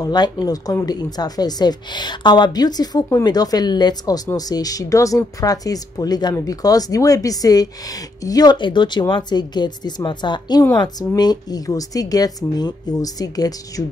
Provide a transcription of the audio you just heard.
Online in-laws come with the interfere sef. Our beautiful Queen May don let us know say she doesn't practice polygamy, because the way be say Yul Edochie want to get this matter, he want me, he go still get me, he will still get.